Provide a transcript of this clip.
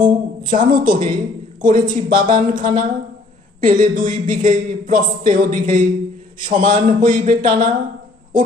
জানো তো হে, করেছি বাগানখানা, পেলে 2 বিঘে প্রস্থে ও দিঘে সমান হইবে টানা। ও।